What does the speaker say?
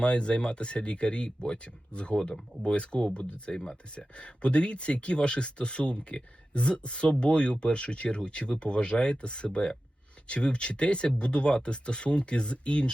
Мають займатися лікарі потім, згодом, обов'язково будуть займатися. Подивіться, які ваші стосунки з собою в першу чергу, чи ви поважаєте себе, чи ви вчитеся будувати стосунки з іншими.